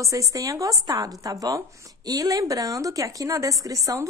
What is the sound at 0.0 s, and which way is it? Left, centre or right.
A woman's voice, right.